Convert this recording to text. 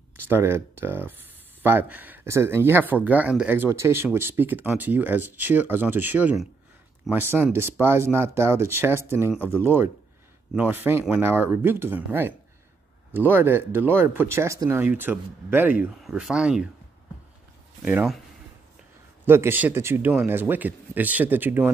Start at 5. It says, and ye have forgotten the exhortation which speaketh unto you as unto children. My son, despise not thou the chastening of the Lord, nor faint when thou art rebuked of him. Right. The Lord put chastening on you to better you, refine you. You know? Look, it's shit that you're doing that's wicked. It's shit that you're doing.